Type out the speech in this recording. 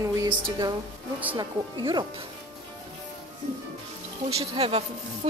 We used to go. Looks like Europe. We should have a food.